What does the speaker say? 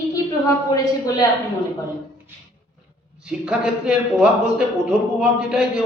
কি কি প্রভাব পড়েছে বলে আপনি মনে করেন? শিক্ষাক্ষেত্রের প্রভাব বলতে প্রথম প্রভাব যেটাই যে